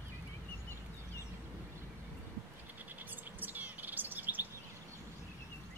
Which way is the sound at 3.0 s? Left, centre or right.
Right.